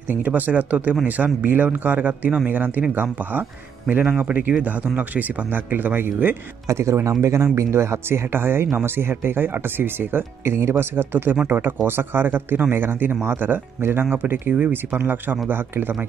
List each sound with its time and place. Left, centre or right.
0.1 s speech: right
6.7 s speech: right